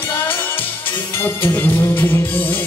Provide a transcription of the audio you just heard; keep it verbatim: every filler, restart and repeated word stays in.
Mutu.